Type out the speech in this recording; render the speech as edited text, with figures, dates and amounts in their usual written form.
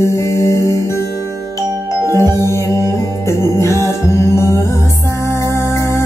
Nhìn từng hạt mưa xa.